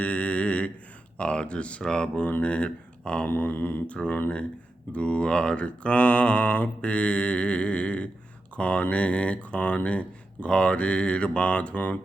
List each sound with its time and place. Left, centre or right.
0.0 s a sound: left
1.2 s mantra: left
1.8 s mantra: centre
2.4 s speech: left
3.4 s mantra: left
3.8 s speech: left
4.9 s mantra: left
8.5 s speech: left